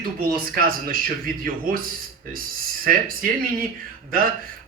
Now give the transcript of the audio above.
Було сказано, що від його сімені, да,